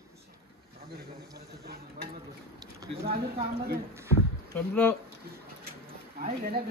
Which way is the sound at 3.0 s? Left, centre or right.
Right.